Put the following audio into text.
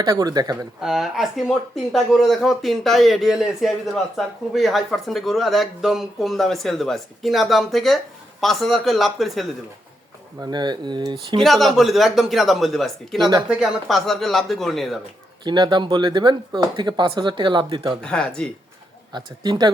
কয়টা গরু দেখাবেন? আজকে মোট তিনটা গরু দেখাবো, তিনটাই এডিএল এসিআই বাচ্চা, খুবই হাই পার্সেন্টের গরু, আর একদম কম দামে সেল দেবো আজকে। কিনা দাম থেকে 5,000 করে লাভ করে সেল দেবো। মানে সীমিত কিনা দাম বলে দেবো, একদম কিনা দাম বলে দেবো আজকে। কিনা দাম থেকে আমাকে 5,000 করে লাভ দিয়ে গরু নিয়ে যাবে। কিনা দাম বলে দেবেন, ওর থেকে 5,000 টাকা লাভ দিতে হবে। হ্যাঁ জি। আচ্ছা, তিনটা।